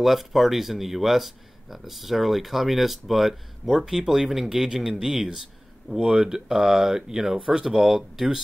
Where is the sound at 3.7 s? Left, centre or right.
Centre.